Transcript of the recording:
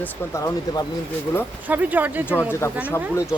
করেন তারাও নিতে পারবেন কিন্তু এগুলো। সবই জর্জেটের মধ্যে, জর্জেট আপু, তাই না ভাইয়া? সবগুলো।